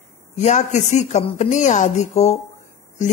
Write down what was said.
या किसी कंपनी आदि को।